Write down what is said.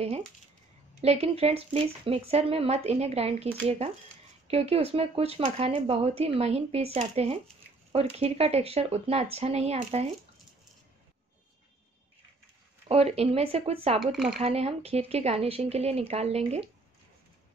हैं। लेकिन friends please mixer में मत इन्हें ग्राइंड कीजिएगा, क्योंकि उसमें कुछ मखाने बहुत ही महीन पीस जाते हैं और खीर का टेक्सचर उतना अच्छा नहीं आता है। और इनमें से कुछ साबुत मखाने हम खीर की गार्निशिंग के लिए निकाल लेंगे।